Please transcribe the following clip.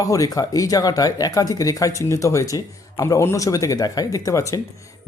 রেখা এই জায়গাটায় একাধিক রেখায় চিহ্নিত হয়েছে। আমরা অন্য ছবি থেকে দেখাই, দেখতে পাচ্ছেন।